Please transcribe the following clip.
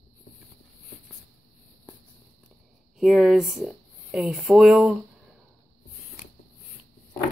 Here's a foil.